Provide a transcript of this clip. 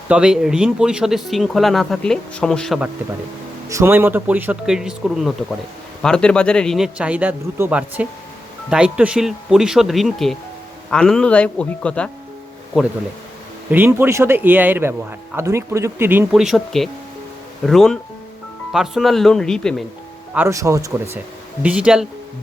তবে ঋণ পরিশোধের শৃঙ্খলা না থাকলে সমস্যা বাড়তে পারে। সময় মতো পরিশোধ ক্রেডিট স্কোর উন্নত করে। ভারতের বাজারে ঋণের চাহিদা দ্রুত বাড়ছে। দায়িত্বশীল পরিশোধ ঋণকে আনন্দদায়ক অভিজ্ঞতা করে তোলে। ঋণ পরিশোধে এআইয়ের ব্যবহার। আধুনিক প্রযুক্তি ঋণ পরিশোধকে personal loan repayment আরও সহজ করেছে। ডিজিটাল।